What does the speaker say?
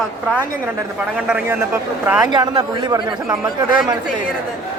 Prank എങ്ങനെ ഉണ്ടായിരുന്നു? പടം കണ്ടിറങ്ങി വന്നപ്പോൾ പ്രാങ്ക് ആണെന്നാ പുള്ളി പറഞ്ഞു, പക്ഷെ നമുക്കത് മനസ്സിലായി.